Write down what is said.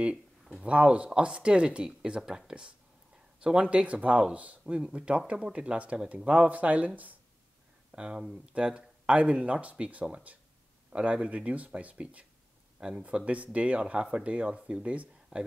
Vows, austerity is a practice. So one takes vows. We talked about it last time, I think. Vow of silence, that I will not speak so much, or I will reduce my speech. And for this day or half a day or a few days, I